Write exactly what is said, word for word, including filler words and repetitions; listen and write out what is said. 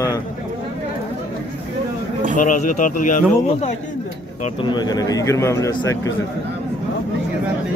Taroziga tortilganmi? Nima bo'ldi aka endi? Tortilmagan ekan. yigirma million sakkiz yuz.